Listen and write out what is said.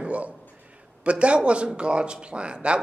But that wasn't God's plan. That